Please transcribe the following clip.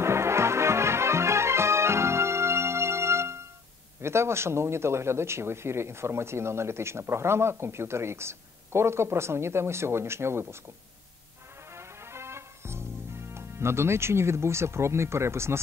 Вітаю вас, шановні телеглядачі. В ефірі інформаційно-аналітична програма «Комп'ютер Ікс». Коротко про основні теми сьогоднішнього випуску. На Донеччині відбувся пробний перепис.